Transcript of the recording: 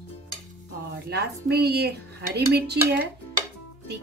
और लास्ट में ये हरी मिर्ची है।